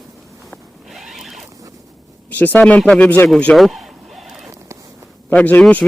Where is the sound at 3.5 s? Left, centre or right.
Centre.